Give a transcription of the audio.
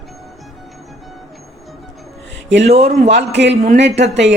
எல்லோரும் வாழ்க்கையில் முன்னேற்றத்தை